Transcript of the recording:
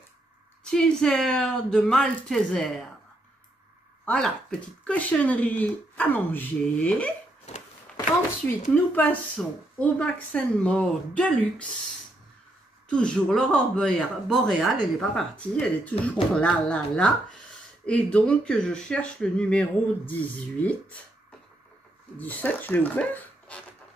Teaser de Malteser. Voilà, petite cochonnerie à manger. Ensuite, nous passons au Max & More Deluxe. Toujours l'aurore boréale, elle n'est pas partie, elle est toujours là, là, là. Et donc, je cherche le numéro 18. 17, je l'ai ouvert.